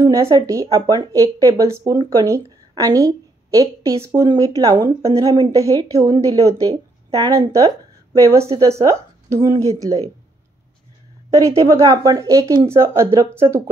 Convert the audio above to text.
धुण्यासाठी आपण 1 टेबलस्पून कणिक आणि 1 टीस्पून मीठ लावून 15 मिनिटं हे ठेवून दिले होते. त्यानंतर व्यवस्थित असं धुवून घेतलंय. तर इथे बघा आपण 1 इंच अद्रकचा तुकडा.